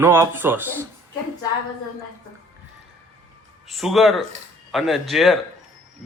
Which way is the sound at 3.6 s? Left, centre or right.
Centre.